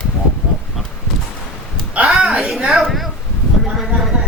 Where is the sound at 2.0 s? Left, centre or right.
Centre.